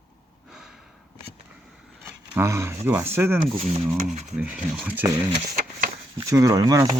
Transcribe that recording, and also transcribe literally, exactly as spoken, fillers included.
아, 이게 왔어야 되는 거군요. 네, 어제 이 친구들 얼마나